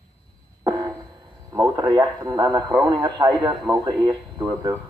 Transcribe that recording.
Motorjachten aan de Groninger zijde mogen eerst door de brug.